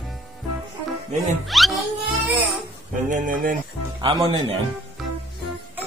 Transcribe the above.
Nenen. Nenen, nenen. Amo nenen.